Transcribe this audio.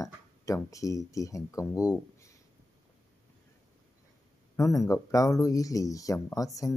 Trong khi thi hành công vụ. Hnub 24 lub 1 hlis xyoo